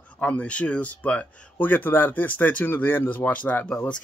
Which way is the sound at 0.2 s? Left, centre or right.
Centre.